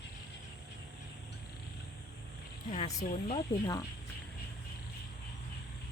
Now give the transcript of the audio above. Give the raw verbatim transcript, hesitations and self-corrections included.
หาศูนย์บ่พี่น้อง